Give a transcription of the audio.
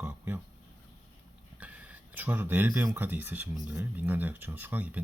것 같고요. 추가로 내일 배움 카드 있으신 분들 민간 자격증 수강 이벤트.